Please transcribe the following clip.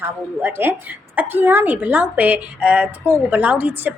ထားဖို့လိုအပ်တယ်အပြင်ကနေဘလောက်ပဲကိုကိုဘလောက်ထိချစ်။